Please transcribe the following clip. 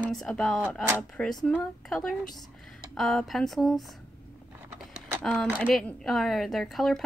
About Prismacolors pencils. I didn't, their color